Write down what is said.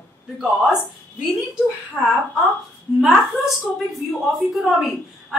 Because we need to have a macroscopic view of economy.